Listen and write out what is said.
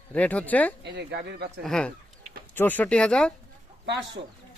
Rate হচ্ছে এই যে গাভীর বাচ্চা। হ্যাঁ, 64,000 500।